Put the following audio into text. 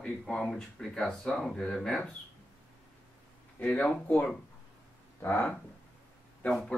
E com a multiplicação de elementos, ele é um corpo, tá? Então, por